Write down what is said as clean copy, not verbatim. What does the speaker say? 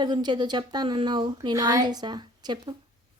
గురించి ఏదో చెప్తానన్నావు, నేను ఆన్ చేసా, చెప్పు.